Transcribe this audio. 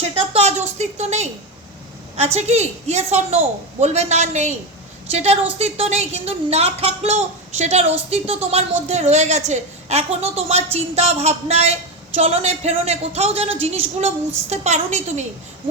সেটার তো আজ অস্তিত্ব নেই। আছে কি? Yes or no বলবে না, নেই। সেটার অস্তিত্ব নেই, কিন্তু না থাকলেও সেটার অস্তিত্ব তোমার মধ্যে রয়ে গেছে। এখনও তোমার চিন্তা ভাবনায়, চলনে ফেরনে কোথাও যেন জিনিসগুলো বুঝতে পারোনি তুমি।